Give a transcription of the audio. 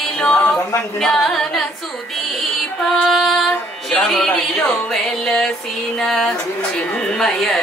జ్ఞాన సుదీప షిరిడిలో వెలసిన చిన్మయ.